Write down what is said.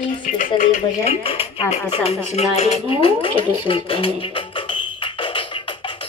Special एक भजन आपके सामने सुना रही हूँ, चलो सुनते हैं।